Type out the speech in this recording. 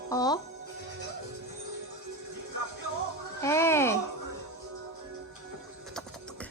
Oh. Hey.